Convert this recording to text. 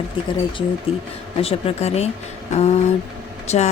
आरती करायची होती. अशा प्रकारे चार.